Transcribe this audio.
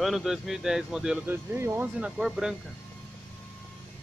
Ano 2010, modelo 2011, na cor branca.